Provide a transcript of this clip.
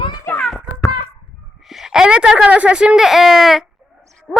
Evet arkadaşlar, şimdi.